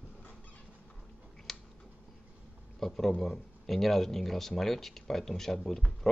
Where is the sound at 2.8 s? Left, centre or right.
Centre.